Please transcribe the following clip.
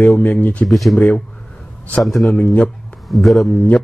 Réew mi ak ñi ci bitim réew, sant nañu ñëpp, gërëm ñëpp.